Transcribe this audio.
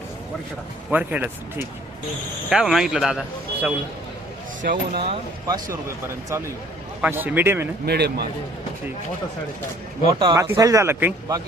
वरखेडाच. ठीक. काय भाव मागितलं दादा शाहूला? शाहू ना 500 रुपयेपर्यंत चालू आहे. 500 मीडियम आहे ना? मिडियम माल. ठीक. मोठा. बाकी खाली झाला काही? बाकी.